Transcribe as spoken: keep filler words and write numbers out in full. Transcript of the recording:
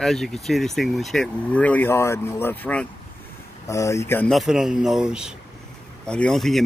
As you can see, this thing was hit really hard in the left front. Uh, you got nothing on the nose. Uh, the only thing you